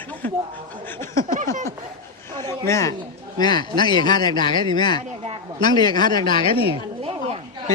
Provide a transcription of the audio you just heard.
แม่แม่นางเอกห้าแดกดากแค่นี้แม่ เรียกดากบ่ นางเอกห้าแดกดากแค่นี้ อันแรกเนี่ย